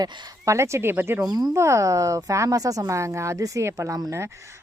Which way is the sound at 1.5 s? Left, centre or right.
Right.